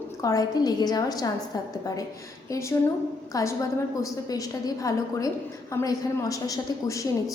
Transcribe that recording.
কড়াইতে লেগে যাওয়ার চান্স থাকতে পারে। এর জন্য কাজু বাদাম আর পোস্ত পেস্টটা দিয়ে ভালো করে আমরা এখানে মশলার সাথে কষিয়ে নিচ্ছি।